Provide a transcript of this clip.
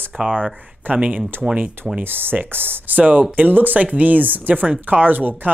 car coming in 2026. So it looks like these different cars will come.